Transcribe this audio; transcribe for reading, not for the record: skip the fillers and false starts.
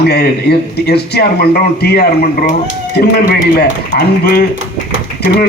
அங்கே எஸ்டிஆர் மன்றம், டிஆர் மன்றம், திருநெல்வேலியில் அன்பு,